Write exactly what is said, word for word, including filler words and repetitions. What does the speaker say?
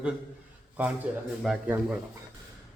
കാണിച്ചു തരാം. ഞാൻ ബാക്ക് ക്യാമറ ഇടാം.